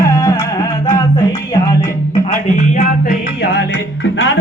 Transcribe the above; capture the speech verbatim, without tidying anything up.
தாசையாலே அடியாசையாலே நான்.